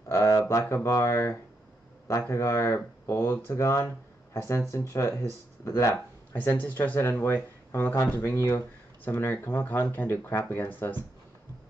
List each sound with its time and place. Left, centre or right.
0.1 s a sound: left
0.5 s speech: left
6.3 s speech: left